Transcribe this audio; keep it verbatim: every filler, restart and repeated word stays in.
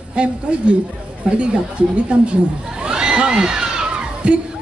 Em có dịp phải đi gặp chị Mỹ Tâm rồi. À, thì.